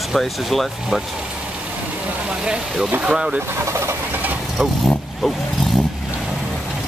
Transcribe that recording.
Spaces left, but it'll be crowded. Oh, oh.